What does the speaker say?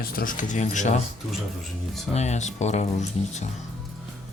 Jest troszkę większa. Jest duża różnica. No jest spora różnica.